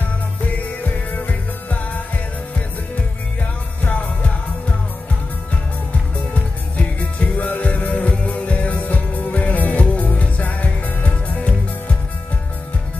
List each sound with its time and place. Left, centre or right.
0.8 s music: left
3.8 s music: left
6.3 s music: left